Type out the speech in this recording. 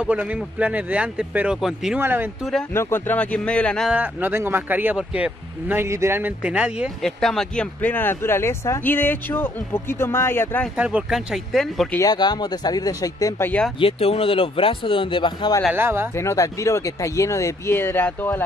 Con los mismos planes de antes, pero continúa la aventura. Nos encontramos aquí en medio de la nada. No tengo mascarilla porque no hay literalmente nadie. Estamos aquí en plena naturaleza. Y de hecho, un poquito más allá atrás está el volcán Chaitén, porque ya acabamos de salir de Chaitén para allá. Y esto es uno de los brazos de donde bajaba la lava. Se nota el tiro porque está lleno de piedra, toda la